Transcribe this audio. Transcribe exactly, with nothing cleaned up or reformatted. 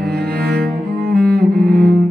(no speech)